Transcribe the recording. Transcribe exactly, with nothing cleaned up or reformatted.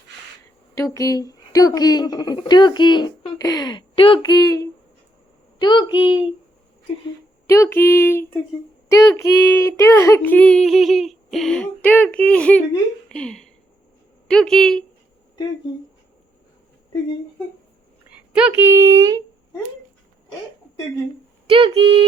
টুকি টুকি টুকি টুকি টুকি টুকি টুকি টুকি টুকি টুকি টুকি টুকি। টুকি।